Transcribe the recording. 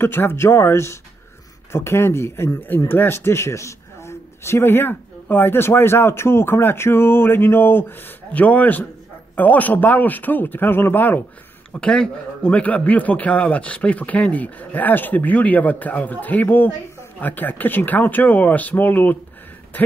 Good to have jars for candy and glass dishes. See right here? All right, this way is out too, coming at you, letting you know jars, also bottles too. Depends on the bottle. Okay? We'll make a beautiful display for candy. It adds to the beauty of a table, a kitchen counter, or a small little